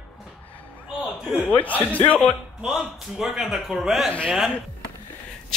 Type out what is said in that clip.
Oh, dude. What you doing? Pumped to work on the Corvette, man.